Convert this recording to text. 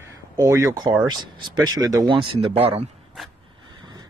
All your cars, especially the ones in the bottom.